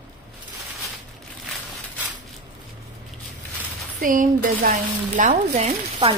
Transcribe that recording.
Same design blouse and pallu.